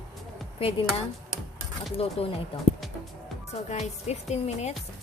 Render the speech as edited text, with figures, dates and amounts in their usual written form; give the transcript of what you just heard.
Pwede na. At luto na ito. So guys, 15 minutes.